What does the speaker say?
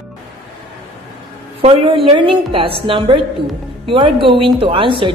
For your learning task number 2, you are going to answer